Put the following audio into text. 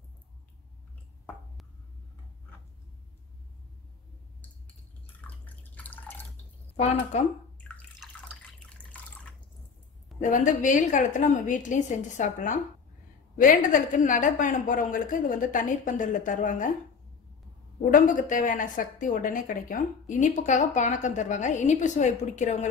பானகம். இது வந்து வெயில் காலத்தில் நம்ம வீட்லேயும் செஞ்சு சாப்பிடலாம். வேண்டுதலுக்கு நடைப்பயணம் போகிறவங்களுக்கு இது வந்து தண்ணீர் பந்தலில் தருவாங்க. உடம்புக்கு தேவையான சக்தி உடனே கிடைக்கும். இனிப்புக்காக பானகம் தருவாங்க. இனிப்பு சுவை பிடிக்கிறவங்க.